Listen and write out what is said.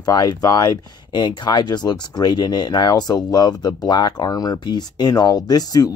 5 vibe, and Kai just looks great in it, and I also love the black armor piece. In all, this suit